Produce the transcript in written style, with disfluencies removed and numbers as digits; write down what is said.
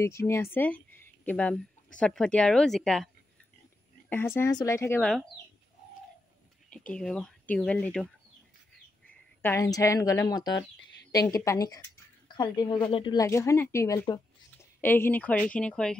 এইখিনি আছে কিবা চটফটীয়া আৰু জিকা। এসাঁজ এসাঁজ ওলাই থাকে বাৰু। কি কৰিব, টিউবৱেল এইটো কাৰেণ্ট চাৰেণ্ট গ'লে মটৰত টেংকিত পানী খাল্টি হৈ গ'লেতো লাগে, হয় নাই টিউবৱেলটো। এইখিনি খৰিখিনি।